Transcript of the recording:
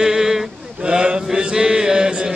Dem fusil.